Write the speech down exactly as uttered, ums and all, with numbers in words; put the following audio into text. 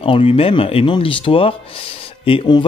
En lui-même et non de l'histoire. Et on va